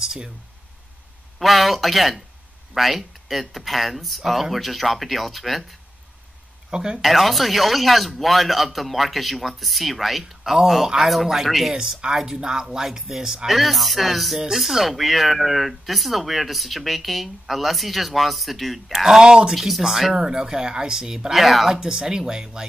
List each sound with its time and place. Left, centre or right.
0.0 s a sound: centre
1.4 s speech: centre
6.7 s speech: right
7.0 s speech: centre
19.2 s speech: centre
19.5 s speech: centre
21.3 s speech: centre
21.7 s speech: centre